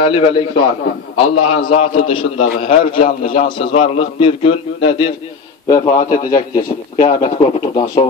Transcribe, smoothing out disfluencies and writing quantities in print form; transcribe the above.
Vel ikram. Allah'ın zatı dışındaki her canlı cansız varlık bir gün nedir? Vefat edecektir. Kıyamet koptuktan sonra.